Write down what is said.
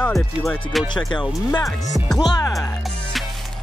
If you'd like to go check out Max Glass.